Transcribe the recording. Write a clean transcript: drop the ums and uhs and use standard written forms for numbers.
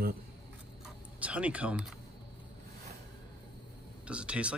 It's honeycomb. Does it taste like?